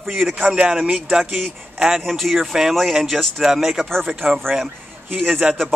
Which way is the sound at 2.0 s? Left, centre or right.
Centre.